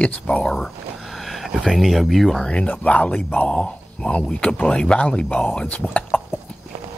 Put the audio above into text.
It's bar. If any of you are into volleyball, well, we could play volleyball as well.